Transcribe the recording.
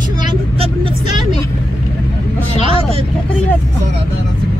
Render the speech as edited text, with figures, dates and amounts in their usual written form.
شوف عند الطب النفساني. صار على راسي.